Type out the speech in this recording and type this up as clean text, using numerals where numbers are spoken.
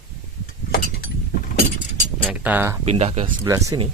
Nah, kita pindah ke sebelah sini.